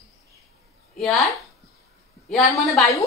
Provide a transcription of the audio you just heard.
Air, air মানে বায়ু।